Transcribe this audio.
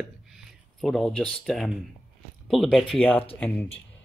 Thought I'll just pull the battery out and